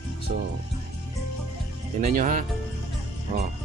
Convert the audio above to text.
So, tingnan nyo ha. Oh.